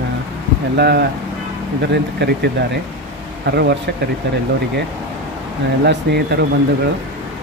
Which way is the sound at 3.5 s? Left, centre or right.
Right.